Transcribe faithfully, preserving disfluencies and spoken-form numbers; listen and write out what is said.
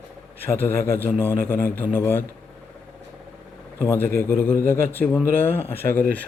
সাথে থাকার জন্য অনেক অনেক ধন্যবাদ। তোমাদেরকে ঘুরে ঘুরে দেখাচ্ছি বন্ধুরা, আশা করি।